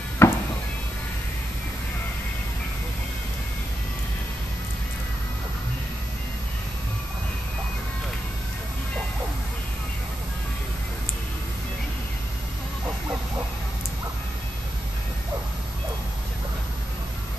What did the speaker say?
(no speech)